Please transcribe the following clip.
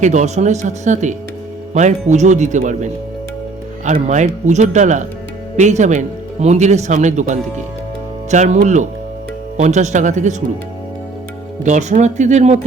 দর্শনের সাথে সাথে মায়ের পুজোও দিতে পারবেন। আর মায়ের পুজোর ডালা পেয়ে যাবেন মন্দিরের সামনের দোকান থেকে, যার মূল্য 50 টাকা থেকে শুরু। দর্শনার্থীদের মতে।